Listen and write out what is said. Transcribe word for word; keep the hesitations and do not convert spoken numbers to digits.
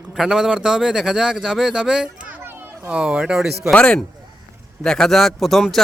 ঠান্ডা মাথা মারতে হবে, দেখা যাক, যাবে যাবে। ও, এটাও ডিসকো পারেন, দেখা যাক প্রথম।